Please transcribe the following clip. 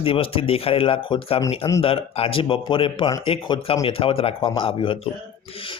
દિવસથી દેખાડેલા ખોદકામની અંદર આજે બપોરે પણ એ ખોદકામ યથાવત રાખવામાં આવ્યું હતું.